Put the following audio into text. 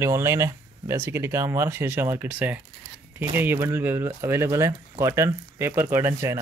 Online है, basically काम हमारा शेरशाह मार्केट से है, ठीक है। ये बंडल भी अवेलेबल है, cotton paper cotton China.